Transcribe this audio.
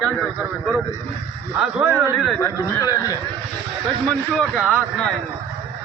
Cancel કરવાની, બરોબર? હા, જોઈ લો નીરજ, પછી મને કહો કે હા કે ના એનું.